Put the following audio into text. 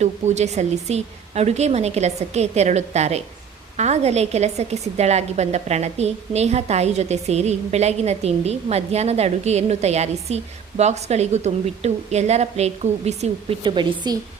ಪೂಜೆ ಸಲ್ಲಿಸಿ ಅಡುಗೆ ಮನೆ ಕೆಲಸಕ್ಕೆ ತೆರಳುತ್ತಾರೆ. ಆಗಲೇ ಕೆಲಸಕ್ಕೆ ಸಿದ್ಧಳಾಗಿ ಬಂದ ಪ್ರಣತಿ ನೇಹ ತಾಯಿ ಜೊತೆ ಸೇರಿ ಬೆಳಗಿನ ತಿಂಡಿ, ಮಧ್ಯಾಹ್ನದ ಅಡುಗೆಯನ್ನು ತಯಾರಿಸಿ ಬಾಕ್ಸ್ಗಳಿಗೂ ತುಂಬಿಟ್ಟು ಎಲ್ಲರ ಪ್ಲೇಟ್ಗೂ ಬಿಸಿ ಉಪ್ಪಿಟ್ಟು ಬಡಿಸಿ.